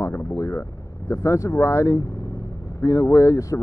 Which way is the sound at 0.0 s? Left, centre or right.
Left.